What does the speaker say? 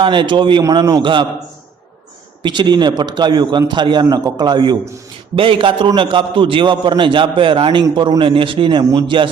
અને 24 મણનું ઘા પીછડીને પટકાવ્યું, કંથારિયાને કકળાવ્યું. બેય કાતરુને કાપતું જીવા પરને જાપે, રાણીંગ પરુને નેસડીને મૂંઝ્યા.